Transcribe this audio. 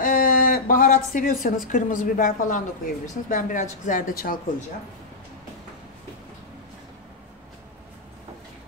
Baharat seviyorsanız kırmızı biber falan da koyabilirsiniz. Ben birazcık zerdeçal koyacağım.